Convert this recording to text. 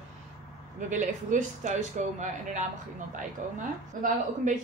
We willen even rustig thuiskomen en daarna mag er iemand bij komen. We waren ook een beetje